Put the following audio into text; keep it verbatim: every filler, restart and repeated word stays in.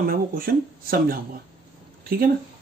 मैं वो क्वेश्चन समझाऊंगा, ठीक है ना।